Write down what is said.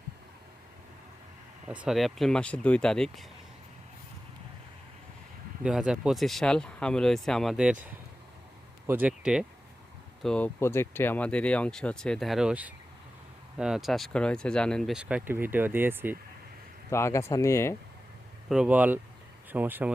Sorry, April মাসের 2 তারিখ 2025 সাল। আমি রয়েছে আমাদের প্রজেক্টে। তো প্রজেক্টে আমাদের এই অংশ হচ্ছে ঢেঁড়স চাষ করা হয়েছে, জানেন, বেশ কয়েকটি ভিডিও দিয়েছি। তো আগাছা নিয়ে প্রবল সমস্যার।